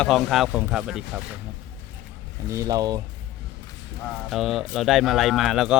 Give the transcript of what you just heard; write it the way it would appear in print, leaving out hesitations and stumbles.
ของครับของครับสวัสดีครับผมครับ อันนี้เราได้มาลัยมาแล้วก็